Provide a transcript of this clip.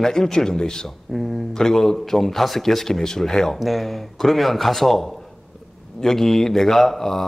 일주일 정도 있어. 그리고 좀 5개, 6개 매수를 해요. 네. 그러면 가서 여기 내가